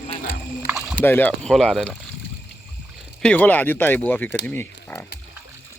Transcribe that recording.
ได้แล้ว โคราชได้แล้ว พี่โคราชอยู่ใต้บัวพี่ก็จะมีปลา